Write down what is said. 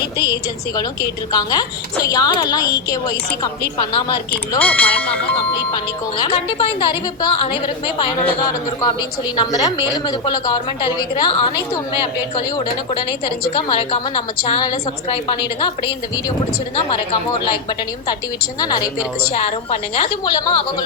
அனைத்து ஏஜென்சிகளும் கேட்டிருக்காங்க. ஸோ யாரெல்லாம் இகேஒய்சி கம்ப்ளீட் பண்ணாமல் இருக்கீங்களோ மறக்காம கம்ப்ளீட் பண்ணிக்கோங்க. கண்டிப்பாக இந்த அறிவிப்பு அனைவருக்குமே பயனுள்ளதாக இருந்திருக்கும் அப்படின்னு சொல்லி நம்புறேன். மேலும் இது போல கவர்மெண்ட் அறிவிக்கிற அனைத்து உண்மை அப்டேட்களையும் உடனுக்குடனே தெரிஞ்சுக்க மறக்காம நம்ம சேனலை சப்ஸ்கிரைப் பண்ணிடுங்க. அப்படியே இந்த வீடியோ பிடிச்சிருந்தா மறக்காம ஒரு லைக் பட்டனையும் தட்டி விட்டுருங்க. நிறைய பேருக்கு ஷேரும் பண்ணுங்க. அது மூலமா அவங்களும்.